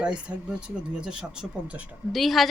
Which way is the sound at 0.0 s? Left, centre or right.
Centre.